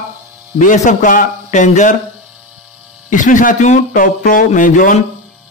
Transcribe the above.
BSF का टेंजर। इसमें साथियों टॉप प्रो मेजोन।